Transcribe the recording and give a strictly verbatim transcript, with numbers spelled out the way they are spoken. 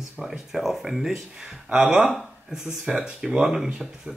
Es war echt sehr aufwendig, aber es ist fertig geworden und ich habe das jetzt